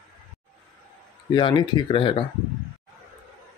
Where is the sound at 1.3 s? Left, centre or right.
Centre.